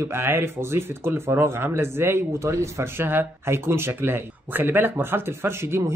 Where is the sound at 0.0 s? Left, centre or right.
Right.